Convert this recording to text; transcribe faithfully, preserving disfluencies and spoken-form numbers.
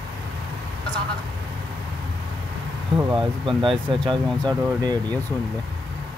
तो गाइस, बंदा इससे अच्छा जो सा रेडियो सुन ले।